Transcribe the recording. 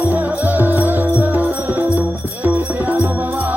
तेथे अनुभवा.